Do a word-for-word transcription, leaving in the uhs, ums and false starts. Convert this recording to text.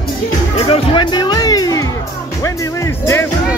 Here goes Wendy Lee. Wendy Lee's dancing.